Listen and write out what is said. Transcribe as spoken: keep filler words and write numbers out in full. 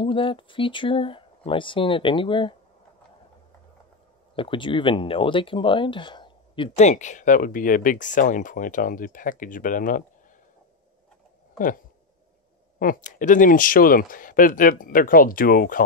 That feature? Am I seeing it anywhere? Like, would you even know they combined? You'd think that would be a big selling point on the package, but I'm not. Huh. Hmm. It doesn't even show them. But they're, they're called Duocom.